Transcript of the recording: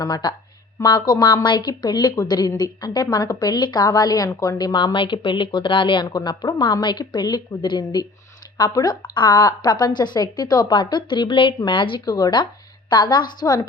అనమాట. మాకు మా అమ్మాయికి పెళ్ళి కుదిరింది అంటే మనకు పెళ్ళి కావాలి అనుకోండి, మా అమ్మాయికి పెళ్ళి కుదరాలి అనుకున్నప్పుడు మా అమ్మాయికి పెళ్ళి కుదిరింది. అప్పుడు ఆ ప్రపంచ శక్తితో పాటు 888 మ్యాజిక్ కూడా తదాస్తు అని.